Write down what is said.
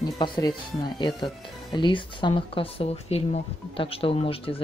Непосредственно этот лист самых кассовых фильмов, так что вы можете